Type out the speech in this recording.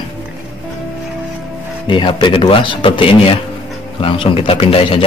Di HP kedua seperti ini ya. Langsung kita pindai saja.